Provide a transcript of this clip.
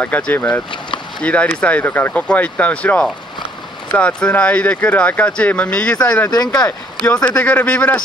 赤チーム左サイドから、ここは一旦後ろ。さあつないでくる赤チーム、右サイドに展開、寄せてくるビブなし。